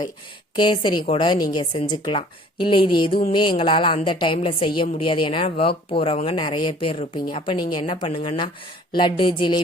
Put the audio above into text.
கேசரி கூட நீங்கள் செஞ்சுக்கலாம். இல்லை இது எதுவுமே எங்களால் அந்த டைமில் செய்ய முடியாது, ஏன்னா ஒர்க் போகிறவங்க நிறைய பேர் இருப்பீங்க. அப்போ நீங்கள் என்ன பண்ணுங்கன்னா லட்டு, ஜிலேபி.